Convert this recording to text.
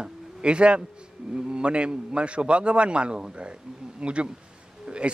ऐसा माने मैं सौभाग्यवान मालूम होता है मुझे।